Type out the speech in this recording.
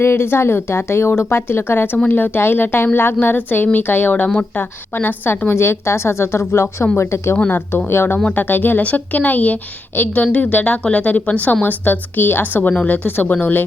Ready झाले होते. आता एवढं पातेलं करायचं म्हणलं होते आईला टाईम लागणारच आहे. मी काय एवढा मोठा 50-60 म्हणजे एक तासाचा तर ब्लॉग 100% होणार तो. एवढा मोठा काय घ्यायला शक्य नाही आहे. एक दोन एकदा दाखवल्या तरी पण समजतंच की असं बनवलंय तसं बनवलंय.